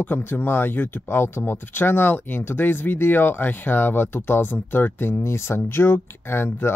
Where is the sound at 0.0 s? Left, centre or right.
Left.